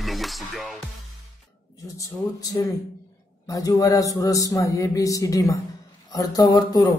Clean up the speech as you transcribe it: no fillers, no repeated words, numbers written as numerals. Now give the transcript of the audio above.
જૂથ 14 સેમી બાજુવાળા ચોરસમાં ABCDમાં અર્ધવર્તુળો.